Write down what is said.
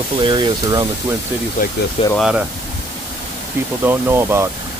Beautiful areas around the Twin Cities like this that a lot of people don't know about.